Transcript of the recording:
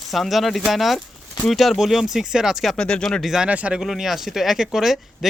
Sanjana designer Twitter volume 6-এর আজকে আপনাদের জন্য ডিজাইনার শাড়িগুলো নিয়ে আসছি। তো এক এক করে।